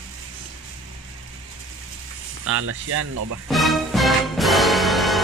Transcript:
Talas yan, no ba?